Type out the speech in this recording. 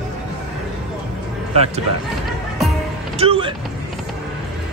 Back to back. Do it!